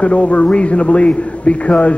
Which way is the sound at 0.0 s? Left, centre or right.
Left.